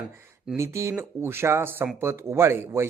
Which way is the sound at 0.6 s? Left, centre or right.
Right.